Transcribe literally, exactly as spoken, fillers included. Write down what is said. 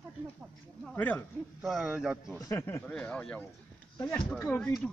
Порядок. Та я теж. Та я ж поки обійду.